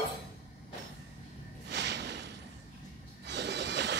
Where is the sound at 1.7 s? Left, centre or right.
Right.